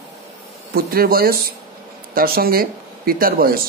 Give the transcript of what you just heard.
পুত্রের বয়স, তার সঙ্গে পিতার বয়স।